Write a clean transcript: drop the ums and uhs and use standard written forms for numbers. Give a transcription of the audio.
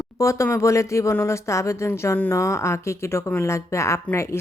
প্রথমে বলে দিব নুলস্তা আবেদনের জন্য কি কি ডকুমেন্ট লাগবে। আপনার।